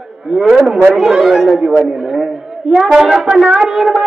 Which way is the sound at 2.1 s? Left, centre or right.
Centre.